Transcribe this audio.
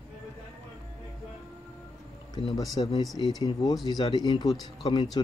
Pin number 7 is 18 volts. These are the input coming to.